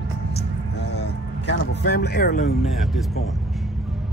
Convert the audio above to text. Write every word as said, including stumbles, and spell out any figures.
Uh, kind of a family heirloom now at this point.